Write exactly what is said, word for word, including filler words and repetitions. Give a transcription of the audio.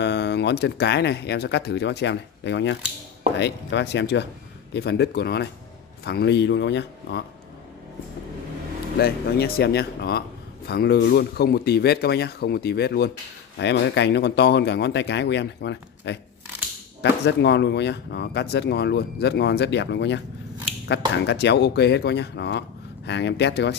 Ngón chân cái này em sẽ cắt thử cho bác xem này. Đây các bác nhá. Đấy, các bác xem chưa? Cái phần đứt của nó này, phẳng lì luôn các bác nhá. Đó. Đây các bác nhá, xem nhá. Đó, phẳng lừ luôn, không một tì vết các bác nhá, không một tì vết luôn. Đấy, mà cái cành nó còn to hơn cả ngón tay cái của em này các bác này. Đây. Cắt rất ngon luôn các bác nhá. Đó, cắt rất ngon luôn, rất ngon, rất đẹp luôn các bác nhá. Cắt thẳng cắt chéo ok hết các bác nhá. Đó, hàng em test cho các bác.